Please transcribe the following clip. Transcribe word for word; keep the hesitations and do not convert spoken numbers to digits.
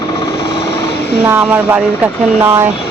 না, আমার বাড়ির কাছে নয়।